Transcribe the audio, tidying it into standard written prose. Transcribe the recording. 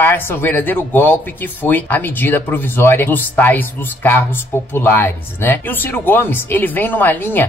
Farsa, o verdadeiro golpe que foi a medida provisória dos tais dos carros populares, né? E o Ciro Gomes, ele vem numa linha